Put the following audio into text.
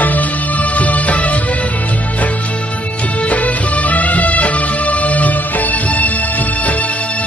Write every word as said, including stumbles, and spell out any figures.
(no speech)